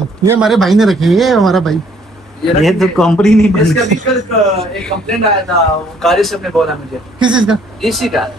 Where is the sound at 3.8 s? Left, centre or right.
Right.